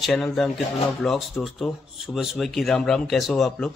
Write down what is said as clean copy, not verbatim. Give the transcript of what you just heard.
Channel the Ankit Pranav blogs. दोस्तों सुबह सुबह की राम राम, कैसे हो आप लोग?